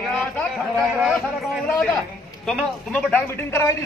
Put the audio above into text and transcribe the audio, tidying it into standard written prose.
तुम्हें बैठा मीटिंग करवाई थी।